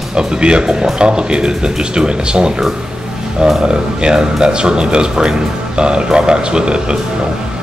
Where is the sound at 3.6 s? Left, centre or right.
Right.